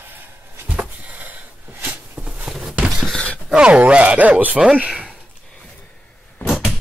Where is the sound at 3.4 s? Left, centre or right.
Centre.